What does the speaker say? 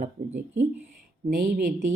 பூஜைக்கு நெய்வேத்தியம்.